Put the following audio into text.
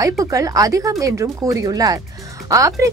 வாய்ப்புகள் அதிகம் என்றும் கூறியுள்ளார்.